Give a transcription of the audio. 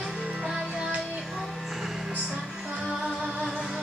ป่าใหญ่องสัตว์ป่า